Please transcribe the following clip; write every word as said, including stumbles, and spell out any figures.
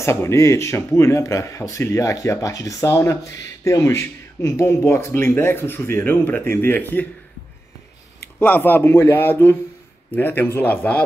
Sabonete, shampoo, né, para auxiliar aqui a parte de sauna. Temos um bom box Blindex, um chuveirão para atender aqui. Lavabo molhado, né? Temos o lavabo.